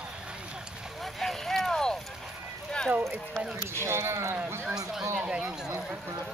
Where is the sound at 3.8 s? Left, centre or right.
Right.